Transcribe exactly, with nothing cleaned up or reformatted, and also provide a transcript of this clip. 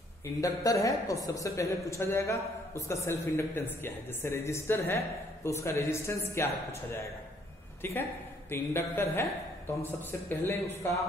Inductor है तो सबसे पहले पूछा जाएगा उसका सेल्फ इंडक्टेंस क्या है, जैसे रेजिस्टर है तो उसका रेजिस्टेंस क्या है पूछा जाएगा, ठीक है। तो इंडक्टर है तो हम सबसे पहले उसका।